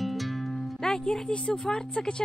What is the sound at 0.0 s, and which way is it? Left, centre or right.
Speech, centre.